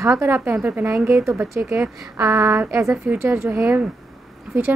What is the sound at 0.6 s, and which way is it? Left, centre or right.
Speech, centre.